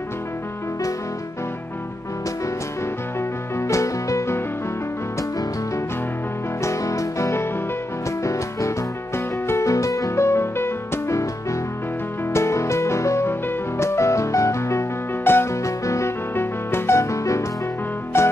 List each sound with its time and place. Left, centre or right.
3.2 s music: left
6.6 s music: left
12.3 s music: left
16.3 s music: left